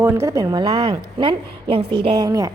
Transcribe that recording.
นก็จะเปลี่ยนลงมาล่าง นั้นอย่างสีแดงเนี่ย